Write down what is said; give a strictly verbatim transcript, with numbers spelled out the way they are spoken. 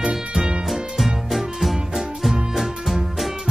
(no speech)